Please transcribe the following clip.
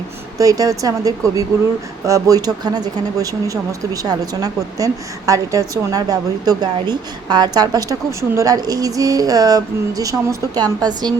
তো এটা হচ্ছে আমাদের কবিগুরুর বৈঠকখানা, যেখানে বসে উনি সমস্ত বিষয় আলোচনা করতেন। আর এটা হচ্ছে ওনার ব্যবহৃত গাড়ি। আর চারপাশটা খুব সুন্দর। আর এই যে সমস্ত ক্যাম্পাসিং।